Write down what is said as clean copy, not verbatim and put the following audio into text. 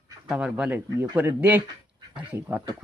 তারপর বলে ইয়ে করে দে, আর সেই গর্ত।